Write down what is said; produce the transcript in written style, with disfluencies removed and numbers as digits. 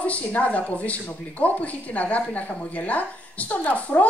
Βυσσινάδα από βύσσινο γλυκό που έχει την αγάπη να χαμογελά, στον αφρό.